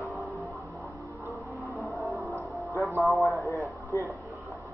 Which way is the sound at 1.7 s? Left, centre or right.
Centre.